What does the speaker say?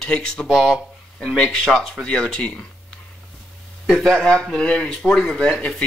Takes the ball and makes shots for the other team. If that happened in any sporting event, if the